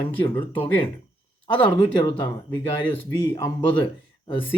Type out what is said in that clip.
സംഖ്യയുണ്ട്, ഒരു തുകയുണ്ട്. അത് 666. Vicarious V 50 C.